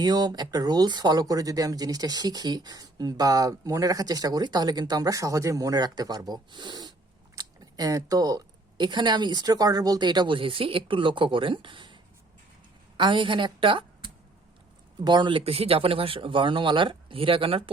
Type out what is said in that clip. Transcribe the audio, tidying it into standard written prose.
নিয়ম, একটা rules follow করে যদি আমি জিনিসটা শিখি বা মনে রাখার চেষ্টা করি, তাহলে কিন্তু আমরা সহজে মনে রাখতে পারবো। তো এখানে আমি স্ট্রোক অর্ডার বলতে এটা বুঝেছি, একটু লক্ষ্য করেন। আমি এখানে একটা বর্ণ লিখতেছি, জাপানি ভাষা বর্ণমালার হিরাগানার।